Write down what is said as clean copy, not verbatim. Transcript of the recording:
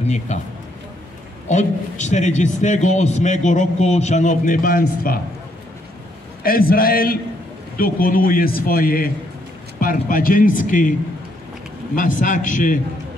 Od 1948 roku, szanowni Państwa, Izrael dokonuje swoje barbarzyńskiej masakrze.